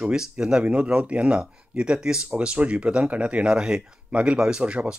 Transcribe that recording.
24 यंदा विनोद राऊत यांना येत्या 30 ऑगस्ट रोजी प्रदान करण्यात येणार आहे. मागील 22 वर्षापासून.